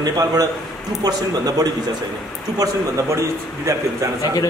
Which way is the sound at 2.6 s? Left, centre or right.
Right.